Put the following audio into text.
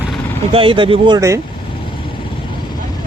काय इथं बी बोर्ड आहे.